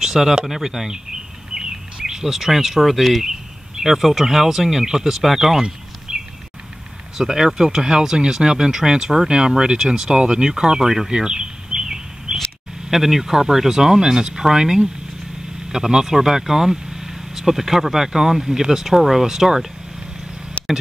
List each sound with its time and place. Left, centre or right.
0.0 s a sound: centre
0.5 s speech: centre
1.5 s bird vocalization: centre
3.8 s speech: centre
5.6 s a sound: centre
7.2 s speech: centre
11.1 s bird: centre
12.9 s speech: centre